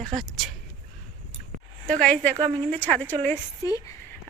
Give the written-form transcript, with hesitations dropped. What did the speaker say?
দেখাচ্ছে। তো গাইস দেখো, আমি কিন্তু ছাদে চলে এসেছি।